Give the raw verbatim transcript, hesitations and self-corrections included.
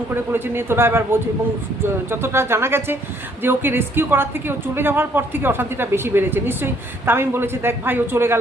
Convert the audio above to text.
করে বলেছে, নিয়ে তোরা এবার বোঝ। এবং যতটা জানা গেছে যে ওকে রেস্কিউ করার থেকে ও চলে যাওয়ার পর থেকে অশান্তিটা বেশি বেড়েছে। নিশ্চয়ই তামিম বলেছে, দেখ ভাই, ও চলে গেল।